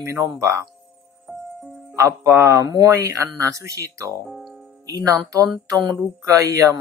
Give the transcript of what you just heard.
menomba. Apa moi anna susito, inang tontong duka ia.